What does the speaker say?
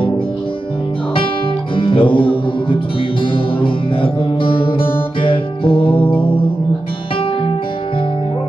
And know that we will never get bored.